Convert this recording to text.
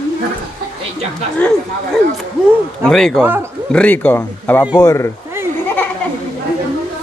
Rico, rico, a vapor.